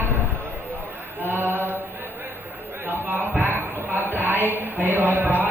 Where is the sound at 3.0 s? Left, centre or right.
Right.